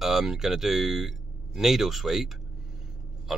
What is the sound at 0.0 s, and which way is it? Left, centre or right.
Speech, centre.